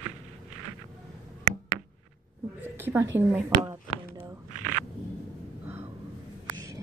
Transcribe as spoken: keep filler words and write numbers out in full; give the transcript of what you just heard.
Oops, I keep on hitting my phone out the window. Oh, shit.